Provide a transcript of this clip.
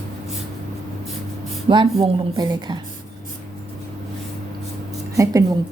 วาดวงลงไปเลยค่ะ ให้เป็นวง